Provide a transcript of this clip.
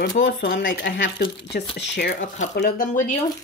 So I'm like, I have to just share a couple of them with you.